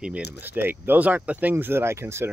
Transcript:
He made a mistake. Those aren't the things that I consider.